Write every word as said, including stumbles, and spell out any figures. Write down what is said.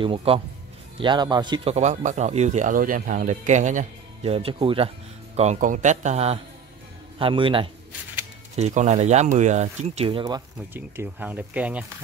Một con. Giá đó bao ship cho các bác, bác nào yêu thì alo cho em, hàng đẹp keng đó nha. Giờ em sẽ khui ra. Còn con test hai mươi này thì con này là giá mười chín triệu nha các bác, mười chín triệu, hàng đẹp keng nha.